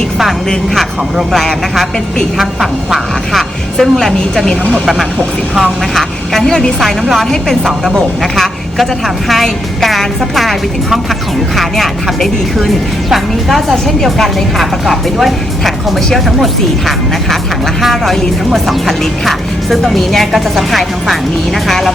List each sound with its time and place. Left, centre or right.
1.3 s speech: centre
3.8 s speech: centre
5.5 s a woman's voice: centre